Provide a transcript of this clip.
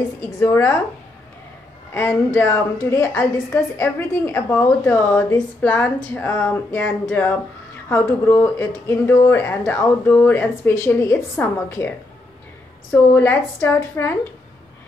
Is Ixora, and today I'll discuss everything about this plant and how to grow it indoor and outdoor, and especially its summer care. So let's start, friend.